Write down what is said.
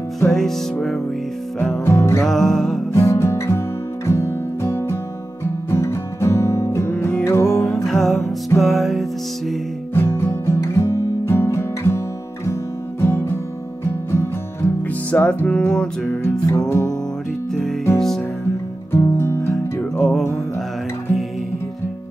Place where we found love, in the old house by the sea. 'Cause I've been wandering 40 days and you're all I need.